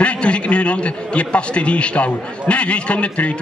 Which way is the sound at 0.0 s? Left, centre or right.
Left.